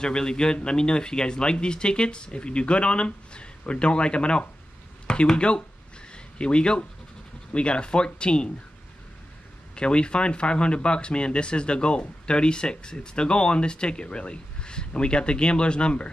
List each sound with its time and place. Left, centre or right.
0.0 s speech: centre
6.1 s a sound: left
7.5 s speech: left
9.8 s speech: left